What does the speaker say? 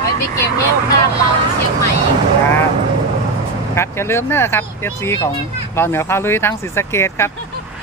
ไปเก็บเห็ดบ้านเราเชียงใหม่ ครับ ครับอย่าลืมเนอะครับ FC ของบ่าวเหนือพาลุยทั้งศรีสะเกษครับ